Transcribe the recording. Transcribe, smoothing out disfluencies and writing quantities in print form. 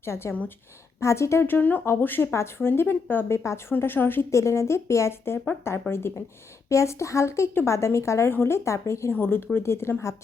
চা চামচ। ভাজিটার জন্য অবশ্যই পাঁচফোড়ন দিবেন, তবে পাঁচফোড়নটা সরাসরি তেলে না দিয়ে পেঁয়াজ দেওয়ার পর তারপরে দিবেন। পেঁয়াজটা হালকা একটু বাদামি কালার হলে তারপরে এখানে হলুদ গুঁড়ো দিয়ে দিলাম হাফ।